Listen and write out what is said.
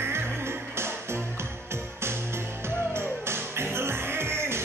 And the land.